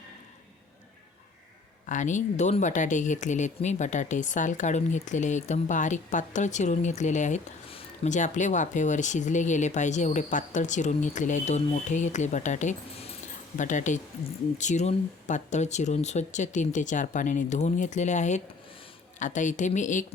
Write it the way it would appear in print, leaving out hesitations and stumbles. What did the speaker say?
आणि 2 बटाटे घेतलेले आहेत मी. बटाटे साल काढून घेतलेले, एकदम बारीक पातळ चिरून घेतलेले आहेत. म्हणजे आपले वाफेवर शिजले गेले पाहिजे एवढे पातळ चिरून घेतलेले आहेत. 2 मोठे घेतले बटाटे. बटाटे चिरून पातळ चिरून स्वच्छ 3 ते 4 पाण्याने धुवून घेतलेले आहेत. आता इथे मी एक